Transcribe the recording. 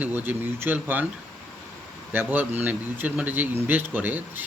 নেব যে mutual fund ব্যবহার, মানে মিউচুয়াল ফান্ডে যে ইনভেস্ট করে।